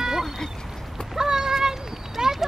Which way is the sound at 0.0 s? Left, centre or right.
Centre.